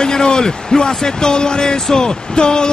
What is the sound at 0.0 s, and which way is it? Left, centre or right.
A man's voice, left.